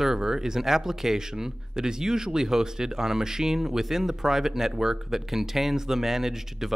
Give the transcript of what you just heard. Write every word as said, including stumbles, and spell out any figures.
Server is an application that is usually hosted on a machine within the private network that contains the managed device.